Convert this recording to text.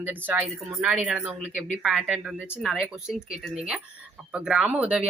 வந்துடுச்சா, இதுக்கு முன்னாடி நடந்தவங்களுக்கு எப்படி பேட்டர்ன் இருந்துச்சு, நிறைய கொஸ்டின்ஸ் கேட்டிருந்தீங்க. அப்போ கிராம உதவி.